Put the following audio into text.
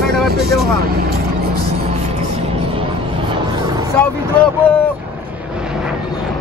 Merda vai perder o rádio. Salve, Globo!